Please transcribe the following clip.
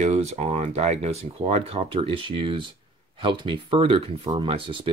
On diagnosing quadcopter issues helped me further confirm my suspicion.